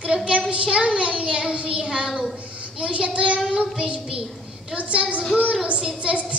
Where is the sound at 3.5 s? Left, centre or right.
Right.